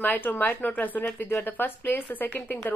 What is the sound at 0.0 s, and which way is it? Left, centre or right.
A woman's voice, left.